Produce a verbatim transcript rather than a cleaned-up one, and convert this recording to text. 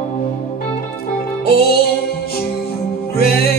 Ojú rẹ̀.